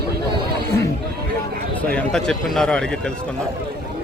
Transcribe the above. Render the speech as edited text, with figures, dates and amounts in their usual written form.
So ఎంత చెప్పున్నారో అడిగి తెలుసుకుందాం.